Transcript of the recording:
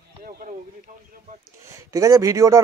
ঠিক আছে, ভিডিওটা।